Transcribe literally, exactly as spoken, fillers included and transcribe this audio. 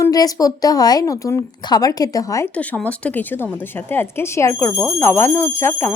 Dress পরতে হয়, নতুন খাবার খেতে হয়, তো সমস্ত কিছু তোমাদের সাথে আজকে শেয়ার করব। নবান্ন উৎসব কেমন।